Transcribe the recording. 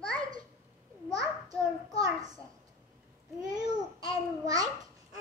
What your car said? Blue and white.